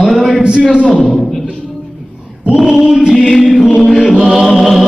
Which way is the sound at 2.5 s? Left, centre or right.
Right.